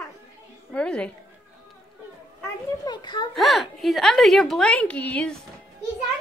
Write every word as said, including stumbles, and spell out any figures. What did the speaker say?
Where is he? He's under my cover. He's under your blankies. He's